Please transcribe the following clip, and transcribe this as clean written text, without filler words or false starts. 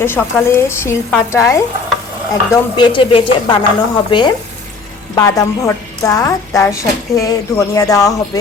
সকালে শিলপাটায় একদম বেটে বেটে বানানো হবে বাদাম ভর্তা, তার সাথে ধনিয়া দেওয়া হবে।